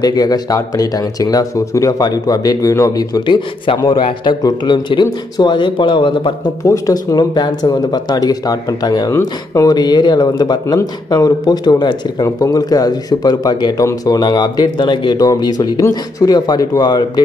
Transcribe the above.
Update கேட்க start பண்ணிட்டாங்க சரிங்களா. So Surya 42 update வேணும் அப்படின்னு சொல்லிட்டு செம்ம ஒரு ஹேஷ்டாக் ட்விட்டர்லும் சரி. ஸோ அதே போல் வந்து பார்த்தீங்கன்னா போஸ்டர்ஸுங்களும் ஃபேன்ஸுங்க வந்து பார்த்தீங்கன்னா அடிக்க ஸ்டார்ட் பண்ணிட்டாங்க. ஒரு ஏரியாவில் வந்து பார்த்தீங்கன்னா ஒரு போஸ்டர் ஒன்று வச்சிருக்காங்க, பொங்கலுக்கு அரிசி பருப்பாக கேட்டோம், ஸோ நாங்கள் அப்டேட் தானே கேட்டோம் அப்படின்னு சொல்லிட்டு சூர்யா 42 அப்டேட்.